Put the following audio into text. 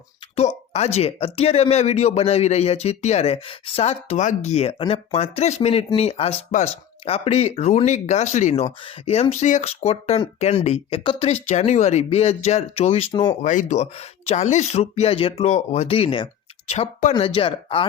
તો આજે અત્યારે અમે આ વિડીયો બનાવી રહ્યા છીએ ત્યારે 7 વાગ્યે અને 35 મિનિટની આસપાસ આપણી રૂની ગાંસડીનો MCX cotton candy 31 જાન્યુઆરી 2024નો વાયદો 40 રૂપિયા જેટલો વધીને 56,000.